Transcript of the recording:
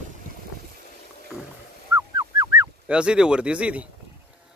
يا زيدي وردي زيدي.